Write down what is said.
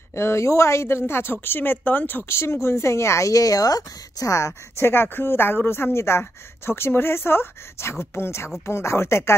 요 아이들은 다 적심했던 적심군생의 아이예요. 자, 제가 그 낙으로 삽니다. 적심을 해서 자구뽕 자구뽕 나올 때까지.